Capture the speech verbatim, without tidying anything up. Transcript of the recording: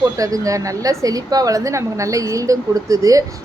போட்டதுங்க. நல்லா செழிப்பாக வளர்ந்து நமக்கு நல்ல ஈல்டும் கொடுத்தது.